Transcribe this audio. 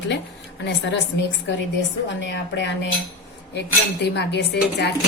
એટલે અને સરસ મિક્સ કરી દેશું અને આપણે આને એકદમ ધીમા ગેસે 4.